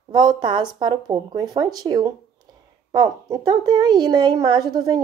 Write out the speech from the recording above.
Voltados para o público infantil. Bom, então tem aí, né, a imagem do